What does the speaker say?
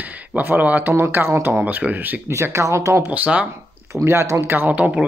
Il va falloir attendre 40 ans, parce que c'est déjà 40 ans pour ça. Il faut bien attendre 40 ans pour le